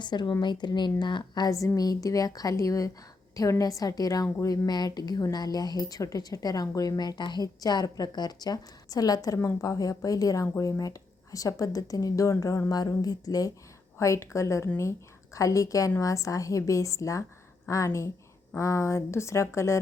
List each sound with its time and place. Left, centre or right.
0.0 s a woman's voice: left
1.5 s a woman's voice: left
14.0 s a woman's voice: left